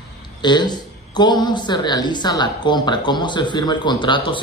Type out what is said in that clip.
Es cómo se realiza la compra, cómo se firma el contrato.